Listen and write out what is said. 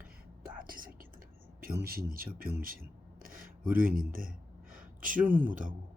나치 새끼들. 병신이죠, 병신. 의료인인데 치료는 못하고.